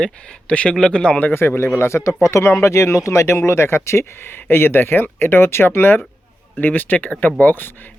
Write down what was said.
তো সেগুলো কিন্তু আমাদের কাছে অ্যাভেলেবেল আছে। তো প্রথমে আমরা যে নতুন আইটেমগুলো দেখাচ্ছি, এই যে দেখেন, এটা হচ্ছে আপনার লিপস্টিক একটা বক্স।